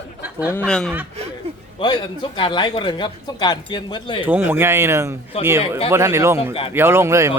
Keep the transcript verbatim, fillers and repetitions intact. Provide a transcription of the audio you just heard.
ถุงหนึ่ง เฮ้ยอันสงกรารไลฟ์กว่าหนึ่งครับสงกรารเปลี่ยนเมดเลย ถุงหมกไงหนึ่งนี่บ่ทันได้ลงเดี๋ยวลงเลย